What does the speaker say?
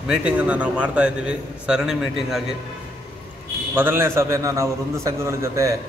ಮೀಟಿಂಗನ್ನು ನಾವು ಮಾಡ್ತಾ ಇದ್ದೀವಿ. ಸರಣಿ ಮೀಟಿಂಗ್ ಆಗಿ ಮೊದಲನೇ ಸಭೆಯನ್ನು ನಾವು ವೃಂದ ಸಂಘಗಳ ಜೊತೆ.